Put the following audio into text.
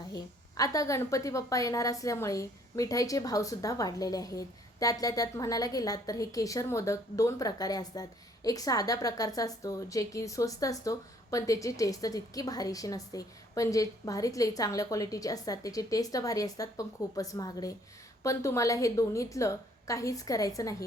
आहे. आता गणपती बाप्पा येणार असल्यामुळे मिठाईचे भावसुद्धा वाढलेले आहेत. त्यातल्या त्यात म्हणायला गेलात तर हे केशर मोदक दोन प्रकारे असतात. एक साधा प्रकारचा असतो जे की स्वस्त असतो, पण त्याची टेस्ट तितकी भारीशी नसते. पण जे भारीतले चांगल्या क्वालिटीचे असतात त्याची टेस्ट भारी असतात, पण खूपच महागडे. पण तुम्हाला हे दोन्हीतलं काहीच करायचं नाही.